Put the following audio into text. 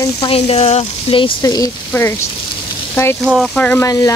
And find a place to eat first. Kahit hawker man lang.